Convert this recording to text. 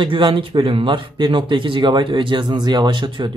Güvenlik bölümü var. 1.2 GB öğe cihazınızı yavaşlatıyor diyor.